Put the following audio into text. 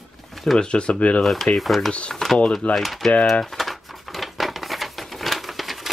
There was just a bit of a paper, just folded like that.